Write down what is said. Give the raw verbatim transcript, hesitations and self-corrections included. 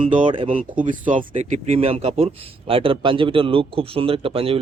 সুন্দর এবং খুবই সফট একটি প্রিমিয়াম কাপড়। আর এটার পাঞ্জাবিটার লুক খুব সুন্দর একটা পাঞ্জাবি।